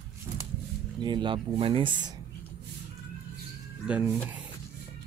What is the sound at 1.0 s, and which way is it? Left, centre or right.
Speech, centre.